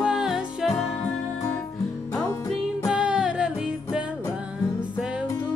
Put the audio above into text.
Acharás ao findar a lida lá no céu.